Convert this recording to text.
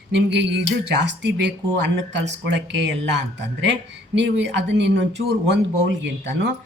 ನಿಮಗೆ ಇದು ಜಾಸ್ತಿ ಬೇಕು ಅನ್ನಕ್ಕೆ ಕಲಿಸ್ಕೊಳ್ಳೋಕ್ಕೆ ಎಲ್ಲ ಅಂತಂದರೆ ನೀವು ಅದನ್ನು ಇನ್ನೊಂಚೂರು ಒಂದು ಬೌಲ್ಗಿಂತನೂ.